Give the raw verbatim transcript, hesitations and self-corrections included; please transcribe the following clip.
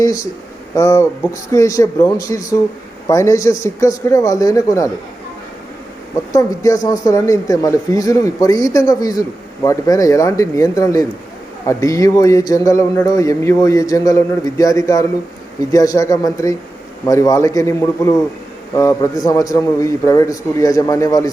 బుక్స్కు వేసే brown sheets, పైన వేసే స్టిక్కర్స్ కూడా వాళ్ళ దగ్గరనే కొనాలి. మొత్తం విద్యా సంస్థలన్నీ ఇంతే. మళ్ళీ ఫీజులు విపరీతంగా ఫీజులు, వాటిపైన ఎలాంటి నియంత్రణ లేదు. ఆ డిఈఓ ఏ జంగల్లో ఉన్నాడో, ఎంఈఓ ఏ జంగల్లో ఉన్నాడో, విద్యాధికారులు, విద్యాశాఖ మంత్రి, మరి వాళ్ళకే ముడుపులు ప్రతి సంవత్సరం ఈ ప్రైవేట్ స్కూల్ యాజమాన్యం వాళ్ళు.